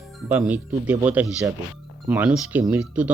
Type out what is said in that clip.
বা মৃত্যু দেবতা হিসাবে। মানুষকে মৃত্যুদণ্ড।